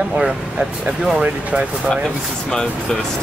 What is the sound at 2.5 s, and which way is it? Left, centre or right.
Speech, centre.